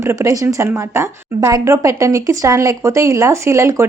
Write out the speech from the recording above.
Preparations అనమాట. Back drop పెట్టడానికి stand లేకపోతే ఇలా శీలలు.